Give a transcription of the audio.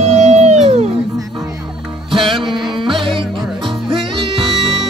Can make these.